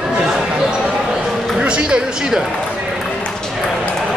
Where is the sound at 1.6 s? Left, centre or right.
Centre.